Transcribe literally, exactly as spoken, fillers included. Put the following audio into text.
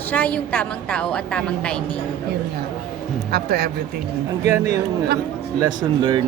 Siya yung tamang tao at tamang timing. Yun nga. After everything. Ang gano'n yung lesson learned.